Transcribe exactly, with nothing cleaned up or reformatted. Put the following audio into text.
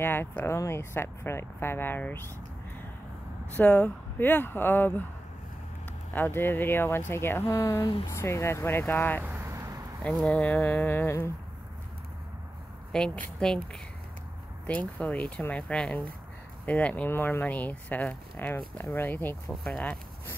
Yeah, I've only slept for like five hours. So, yeah, um, I'll do a video once I get home, show you guys what I got, and then thank, thank, thankfully to my friend, they lent me more money, so I'm, I'm really thankful for that.